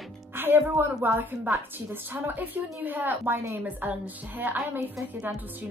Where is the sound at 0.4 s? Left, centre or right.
Right.